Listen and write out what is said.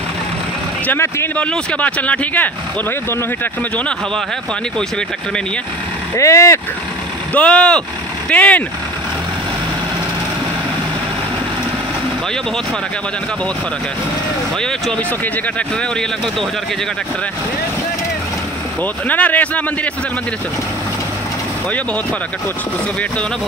जब मैं 3 बोल लूँ उसके बाद चलना, ठीक है। और भाई दोनों ही ट्रैक्टर में जो ना हवा है, पानी कोई से भी ट्रैक्टर में नहीं है। 1 2 3। भाइयों बहुत फ़र्क है वजन का, बहुत फ़र्क है भाइयों। ये 2400 केजी का ट्रैक्टर है और ये लगभग 2000 केजी का ट्रैक्टर है। बहुत ना ना रेस ना, मंदिर रेस चल, मंदिर रेस चल। भाइयों बहुत फ़र्क है, उसका वेट तो ना।